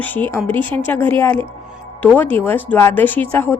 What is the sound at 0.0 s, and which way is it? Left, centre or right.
A woman's voice, centre.